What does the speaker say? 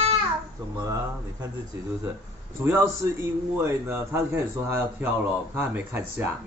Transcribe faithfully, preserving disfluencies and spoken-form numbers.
怎么了？你看自己是不是？主要是因为呢，他一开始说他要跳楼，他还没看下。